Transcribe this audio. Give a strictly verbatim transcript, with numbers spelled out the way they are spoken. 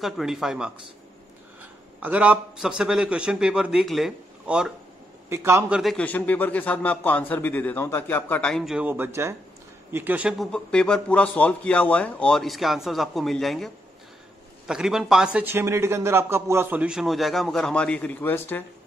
का पच्चीस मार्क्स। अगर आप सबसे पहले क्वेश्चन पेपर देख ले और एक काम करते, क्वेश्चन पेपर के साथ मैं आपको आंसर भी दे देता हूं ताकि आपका टाइम जो है वो बच जाए। ये क्वेश्चन पेपर पूरा सॉल्व किया हुआ है और इसके आंसर्स आपको मिल जाएंगे। तकरीबन पांच से छह मिनट के अंदर आपका पूरा सॉल्यूशन हो जाएगा। मगर हमारी एक रिक्वेस्ट है।